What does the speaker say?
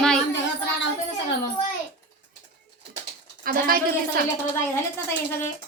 नाही. आमच्या घरात राडा होतोय ना सगळं मग. आता काय करते सांग. सगळे लेकरं जागे झालेत ना आता हे सगळे.